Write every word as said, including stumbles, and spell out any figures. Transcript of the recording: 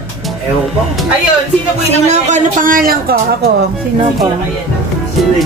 Ewan ko. Ayun, sino po yung Sino ako? Ano pangalan ko? Ako. Sino ko? Sino?